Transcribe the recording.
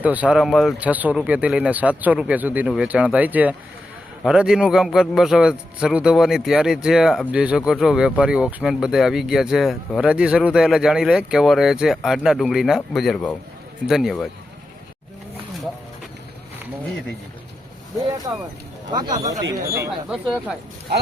તો સારા માલ 600 રૂપિયાથી લઈને 700 રૂપિયા સુધીનું વેચાણ થાય છે. હરાજીનું કામકાજ બસ હવે શરૂ થવાની તૈયારી છે. આપ જોઈ શકો છો, વેપારી, ઓક્સમેન બધા આવી ગયા છે. હરાજી શરૂ થાય એટલે જાણી લે કેવા રહે છે આજના ડુંગળીના બજાર ભાવ. ધન્યવાદ. 251 251.